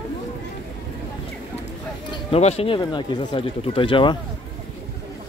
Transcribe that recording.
No właśnie nie wiem, na jakiej zasadzie to tutaj działa.